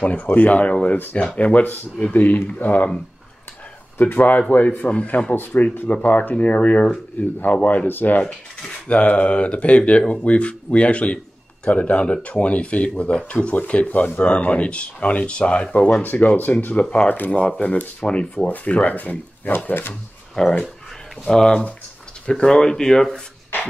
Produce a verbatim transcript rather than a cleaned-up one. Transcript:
The twenty-four feet. aisle is. Yeah. And what's the, um, the driveway from Temple Street to the parking area, is, how wide is that? The, the paved, area, we've, we actually cut it down to twenty feet with a two-foot Cape Cod berm on Okay. each, on each side. But once it goes into the parking lot, then it's twenty-four feet. Correct. And- Yeah. Okay, all right. Um, Mister Piccarelli, do you have